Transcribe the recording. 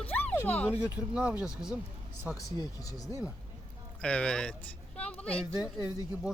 Şimdi bunu götürüp ne yapacağız kızım? Saksıya ekeceğiz, değil mi? Evet. Şu an bunu Evdeki boş.